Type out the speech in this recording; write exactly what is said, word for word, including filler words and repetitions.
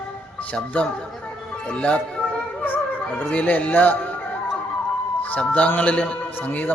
ശബ്ദം എല്ലാ പ്രകൃതിയിലെ എല്ലാ ശബ്ദങ്ങളിലും സംഗീതം.